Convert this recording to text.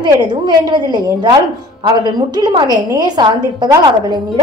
வேறு எதுவும் வேண்டுவதில்லை. என்றாலும் அவர்கள் முற்றிலுமாக என்னையே சார்ந்திருப்பதால் அவர்கள் என்னிடம்